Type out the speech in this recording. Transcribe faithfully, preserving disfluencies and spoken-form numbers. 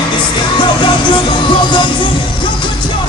Roll up, roll up, yo, put your